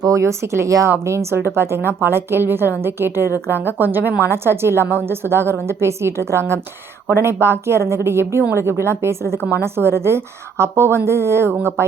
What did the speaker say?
யோசிக்கலையா அப்படின்னு சொல்லிட்டு பார்த்தீங்கன்னா பல கேள்விகள் வந்து கேட்டு இருக்கிறாங்க. கொஞ்சமே மனச்சாட்சி இல்லாமல் வந்து சுதாகர் வந்து பேசிக்கிட்டு இருக்கிறாங்க. உடனே பாக்கியா இருந்துக்கிட்டு எப்படி உங்களுக்கு இப்படிலாம் பேசுகிறதுக்கு மனசு வருது? அப்போது வந்து உங்கள்